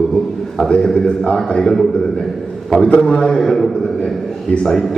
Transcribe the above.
അദ്ദേഹത്തിന്റെ ആ കൈകൾ കൊണ്ട് തന്നെ, പവിത്രമായ കൈകൾ കൊണ്ട് തന്നെ ഈ സൈറ്റ്.